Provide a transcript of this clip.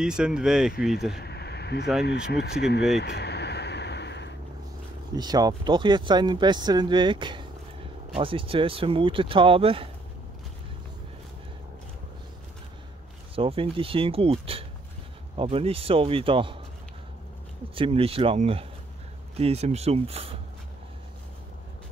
Diesen Weg wieder, wieder einen schmutzigen Weg. Ich habe doch jetzt einen besseren Weg, als ich zuerst vermutet habe. So finde ich ihn gut, aber nicht so wie da ziemlich lange, diesem Sumpf.